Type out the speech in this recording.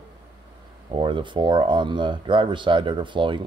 or the four on the driver's side that are flowing